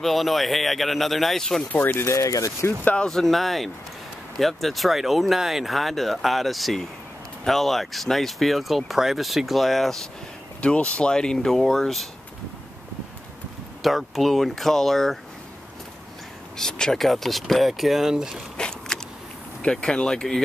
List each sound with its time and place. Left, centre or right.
0.0 s speech: centre
1.7 s speech: left
2.0 s speech: left
3.0 s speech: centre
10.6 s speech: left; by 12.1 s centre
13.8 s speech: centre
16.5 s speech: centre
17.0 s speech: centre
18.6 s biting: centre
19.6 s speech: centre